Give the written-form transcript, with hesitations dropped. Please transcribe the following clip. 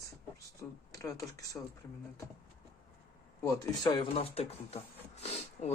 Просто треба трошки сили примінити. От, і все, і вона втикнута.